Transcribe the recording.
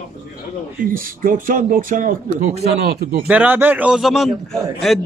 90 96. 96, 90. Beraber o zaman.